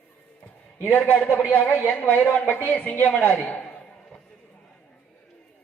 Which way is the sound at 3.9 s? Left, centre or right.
Centre.